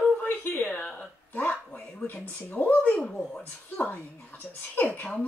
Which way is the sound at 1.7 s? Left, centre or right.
Left.